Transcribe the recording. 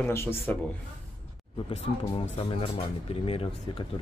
Ношу с собой. Такой костюм, по-моему, самый нормальный. Перемерил все, которые.